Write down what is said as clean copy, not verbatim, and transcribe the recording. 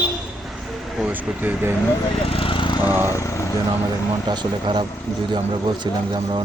প্রবেশ করতে দেয়নি। যেন আমাদের মনটা আসলে খারাপ। যদি আমরা বলছিলাম যে আমরা।